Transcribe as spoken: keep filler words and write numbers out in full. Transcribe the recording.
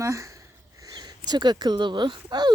Çok akıllı bu.